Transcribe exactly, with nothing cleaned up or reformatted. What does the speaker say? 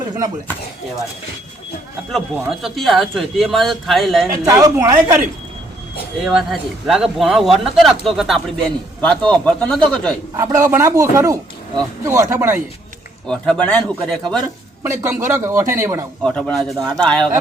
ના બોલે. એ વાત. આ પેલો ભોણો ચોથી આવ્યો છો તે મારે થાળી લઈને. ચાલો, ભોણાએ કર્યું. એ વાત સાચી લાગે. ભોણો વર નતો રાખતો કે આપણી બેની વાતો અભરતો નતો કે જોઈ. આપણે હવે બનાવવું ખરું. હા. તો ઓઠા બનાવીએ. ઓઠા બનાવે ને શું કરે ખબર? પણ એક કામ કરો કે ઓઠે નહીં બનાવવું. ઓઠો બનાવે છે તો આ તો આયા વગર.